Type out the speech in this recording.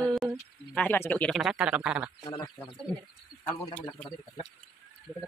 Happy.